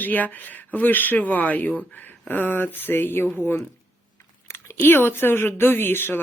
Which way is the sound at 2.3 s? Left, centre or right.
Left.